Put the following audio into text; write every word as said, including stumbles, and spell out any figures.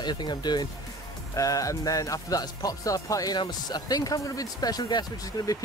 Thing I'm doing. Uh, and then after that it's Popstar Party, and I'm a, I think I'm going to be the special guest, which is going to be